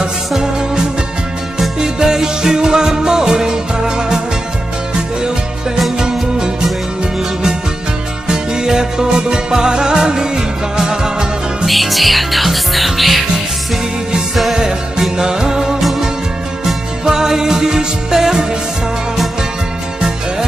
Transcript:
Coração e deixe o amor entrar. Eu tenho muito em mim e é todo para lhe dar. DJ Adalto Sampler. Se disser que não, vai desperdiçar.